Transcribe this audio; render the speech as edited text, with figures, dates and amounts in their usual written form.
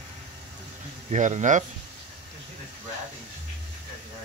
You had enough?